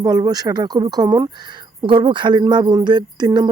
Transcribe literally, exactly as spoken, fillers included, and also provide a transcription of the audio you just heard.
বলবো সেটা খুবই কমন। গর্ভকালীন মা বোনদের তিন নম্বর।